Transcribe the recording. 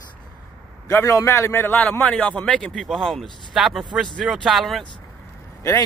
Governor O'Malley made a lot of money off of making people homeless. Stop and frisk, zero tolerance. It ain't